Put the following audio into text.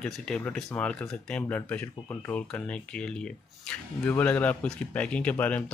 जैसी टेबलेट इस्तेमाल कर सकते हैं ब्लड प्रेशर को कंट्रोल करने के लिए। व्यूअर, अगर आपको इसकी पैकिंग के बारे में।